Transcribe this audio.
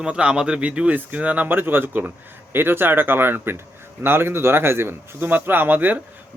শুধুমাত্র আমাদের ভিডিও স্ক্রিনের নাম্বারে যোগাযোগ করবেন। এটা হচ্ছে আরেকটা colour and print, নাহলে কিন্তু ধরা খাই যাবেন। শুধুমাত্র আমাদের।